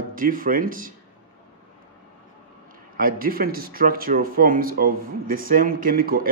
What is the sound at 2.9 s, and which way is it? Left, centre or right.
Speech, right.